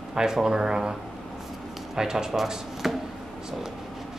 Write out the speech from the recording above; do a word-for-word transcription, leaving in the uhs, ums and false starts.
iPhone or uh, iTouchBox. So.